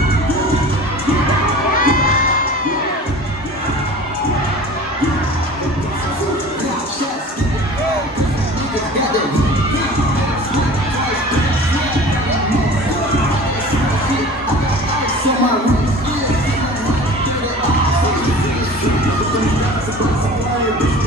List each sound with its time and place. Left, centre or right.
1.8 s children shouting: left